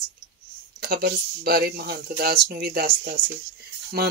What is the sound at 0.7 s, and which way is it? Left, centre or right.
Speech, right.